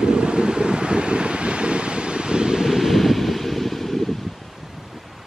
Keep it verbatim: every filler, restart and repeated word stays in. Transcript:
(no speech)